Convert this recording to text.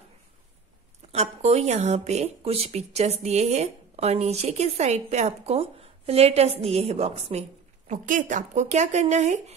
आपको यहाँ पे कुछ पिक्चर्स दिए हैं और नीचे के साइड पे आपको लेटर्स दिए हैं बॉक्स में। ओके, तो आपको क्या करना है?